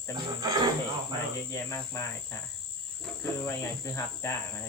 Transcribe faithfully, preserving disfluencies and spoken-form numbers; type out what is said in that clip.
จะมีแขกมาเยอะแยะมากมายค่ะ คือว่าไงคือหับจ้างนะ